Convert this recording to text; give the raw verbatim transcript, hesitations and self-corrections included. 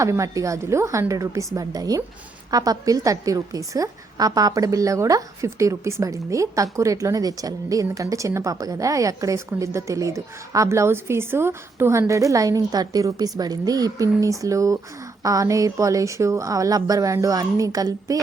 అవి మట్టి గాజులు హండ్రెడ్ రూపీస్ పడ్డాయి. ఆ పప్పీలు థర్టీ రూపీస్. ఆ పాపడ బిళ్ళ కూడా ఫిఫ్టీ రూపీస్ పడింది. తక్కువ రేట్లోనే తెచ్చాలండి, ఎందుకంటే చిన్న పాప కదా, ఎక్కడ వేసుకుండిద్దో తెలియదు. ఆ blouse piece two hundred, lining thirty rupees పడింది. ఈ పిన్నీస్లు, ఆ నెయిల్ పాలిష్, ఆ రబ్బర్ బ్యాండ్ అన్నీ కలిపి.